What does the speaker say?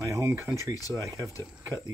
My home country, so I have to cut these.